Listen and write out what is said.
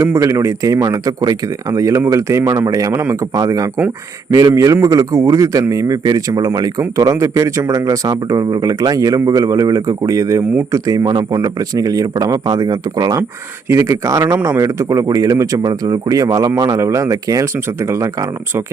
எலும்புகளினுடைய தேய்மானத்தை குறைக்குது. அந்த எலும்புகள் தேய்மானம் அடையாமல் நமக்கு பாதுகாக்கும். மேலும் எலும்புகளுக்கு உறுதித்தன்மையுமே பேரிச்சம்பழம் அளிக்கும். தொடர்ந்து பேரிச்சம்பழங்களை சாப்பிட்டு வருபவர்களுக்கெல்லாம் எலும்புகள் வலுவிழக்கக்கூடியது, மூட்டு தேய்மானம் போன்ற பிரச்சனைகள் ஏற்படாமல் பாதுகாத்துக் கொள்ளலாம். இதுக்கு காரணம் நாம் எடுத்துக்கொள்ளக்கூடிய எலுமிச்சம்பழத்தில் இருக்கக்கூடிய வளமான அளவில் அந்த கால்சியம் சத்துக்கள் தான் காரணம். ஸோ